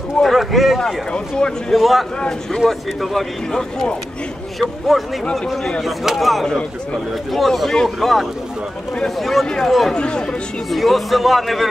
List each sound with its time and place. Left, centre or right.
0.2 s a man's voice: centre
2.1 s a man's voice: centre
2.6 s a man's voice: centre
4.6 s a man's voice: centre
6.4 s a man's voice: centre
7.3 s a man's voice: centre
9.9 s a man's voice: centre
10.7 s a man's voice: centre